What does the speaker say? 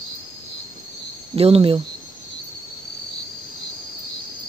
Deu no meu.